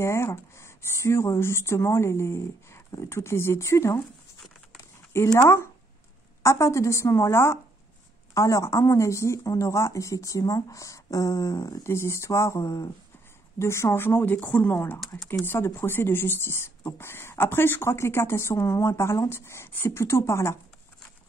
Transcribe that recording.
Sur justement toutes les études. Hein. Et là, à partir de ce moment-là, alors à mon avis, on aura effectivement des histoires de changement ou d'écroulement, là, des histoires de procès de justice. Bon. Après, je crois que les cartes, elles sont moins parlantes, c'est plutôt par là.